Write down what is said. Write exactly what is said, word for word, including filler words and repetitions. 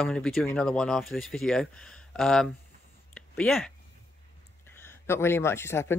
I'm gonna be doing another one after this video. Um, but yeah, not really much has happened.